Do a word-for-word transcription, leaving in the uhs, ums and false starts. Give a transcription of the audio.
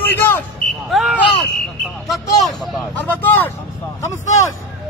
أحد عشر، اثنا عشر، ثلاثة عشر، أربعة عشر، خمسة عشر.